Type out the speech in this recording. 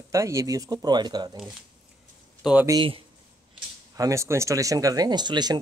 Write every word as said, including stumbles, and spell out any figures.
है, ये भी उसको प्रोवाइड करा देंगे। तो अभी हम इसको इंस्टॉलेशन कर रहे हैं। इंस्टॉलेशन।